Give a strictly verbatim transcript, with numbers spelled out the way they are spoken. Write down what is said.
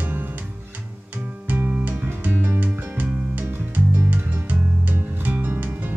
(no speech)